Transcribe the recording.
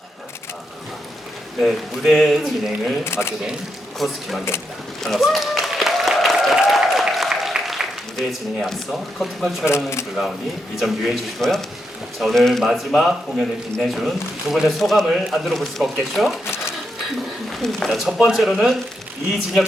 네, 무대 진행을 맡게 된 코러스 김한규입니다. 반갑습니다. 무대 진행에 앞서 커튼콜 촬영은 불가오니 이 점 유의해 주시고요. 자, 오늘 마지막 공연을 빛내준 두 분의 소감을 안 들어볼 수가 없겠죠? 자, 첫 번째로는 이진혁.